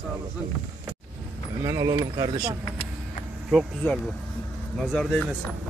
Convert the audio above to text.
Sağ olasın. Hemen alalım kardeşim. Çok güzel bu. Nazar değmesin.